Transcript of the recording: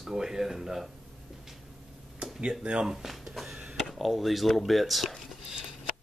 Go ahead and get them, all of these little bits.